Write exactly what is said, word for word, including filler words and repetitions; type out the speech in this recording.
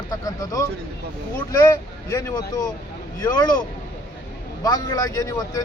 ಇರ್ತಕ್ಕಂಥದ್ದು. ಕೂಡಲೇ ಏನಿವತ್ತು ಏಳು ಭಾಗಗಳಾಗಿ ಏನಿವತ್ತೇನು.